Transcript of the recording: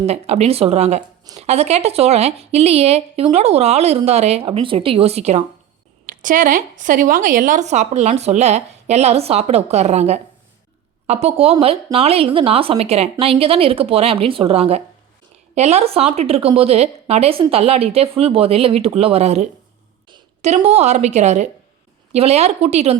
அப்படின்னு சொல்கிறாங்க. அதை கேட்ட சோழன், இல்லையே இவங்களோட ஒரு ஆள் இருந்தாரே அப்படின்னு சொல்லிட்டு யோசிக்கிறான். சேரன் சரி வாங்க எல்லாரும் சாப்பிடலான்னு சொல்ல எல்லாரும் சாப்பிட உட்கார்றாங்க. அப்போ கோமல், நாளையிலேருந்து நான் சமைக்கிறேன், நான் இங்கே தானே இருக்க போகிறேன் அப்படின்னு சொல்கிறாங்க. எல்லாரும் சாப்பிட்டுட்டு இருக்கும்போது நடேசன் தள்ளாடிட்டே ஃபுல் போதையில் வீட்டுக்குள்ளே வராரு. திரும்பவும் ஆரம்பிக்கிறாரு. இவளை யார் கூட்டிகிட்டு வந்து?